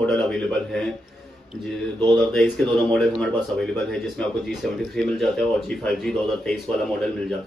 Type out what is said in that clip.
Model available है जी, 2023 के दोनों मॉडल हमारे पास अवेलेबल है, जिसमें आपको G73 मिल जाता है और G5G 2023 वाला मॉडल मिल जाता है।